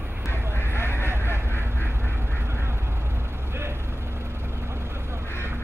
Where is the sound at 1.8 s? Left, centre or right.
Right.